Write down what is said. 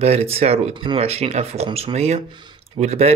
بارد سعره 22,500، والبارد.